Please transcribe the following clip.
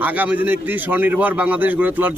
আগামী দিনে একটি স্বনির্ভর বাংলাদেশ গড়ে তোলার।